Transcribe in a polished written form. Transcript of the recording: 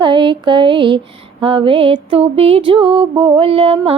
કઈ કઈ, હવે તું બીજું બોલ.